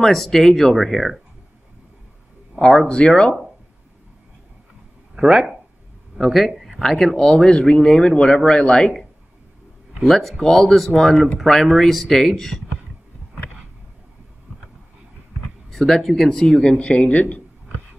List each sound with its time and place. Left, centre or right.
0.0 s speech: centre
2.9 s speech: centre
5.1 s speech: centre
10.0 s speech: centre
15.7 s speech: centre; by 17.4 s left